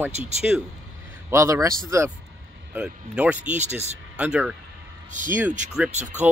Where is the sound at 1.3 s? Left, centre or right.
Right.